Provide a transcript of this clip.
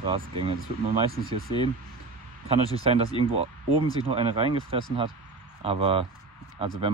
Fraßgänge. Das wird man meistens hier sehen. Kann natürlich sein, dass irgendwo oben sich noch eine reingefressen hat, aber also wenn